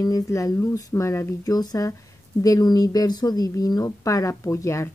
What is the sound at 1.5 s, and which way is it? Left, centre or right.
A woman's voice, left.